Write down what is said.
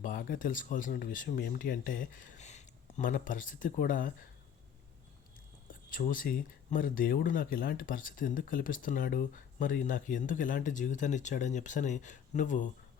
బాగా తెలుసుకోవాల్సిన విషయం ఏమిటి అంటే, మన పరిస్థితి కూడా చూసి మరి దేవుడు నాకు ఇలాంటి పరిస్థితి ఎందుకు కల్పిస్తున్నాడు, మరి నాకు ఎందుకు ఇలాంటి జీవితాన్ని ఇచ్చాడు అని చెప్పేసి నువ్వు.